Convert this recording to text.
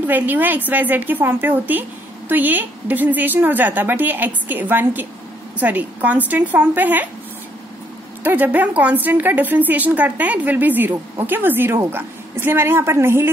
Value है x Y Z के form पे होती तो ये डिफ्रेंसिएशन हो जाता, बट ये एक्स के वन के sorry constant form पे है, तो जब भी हम कांस्टेंट का डिफ्रेंसिएशन करते हैं it will be zero. Okay, वो जीरो होगा, इसलिए मैंने यहाँ पर नहीं।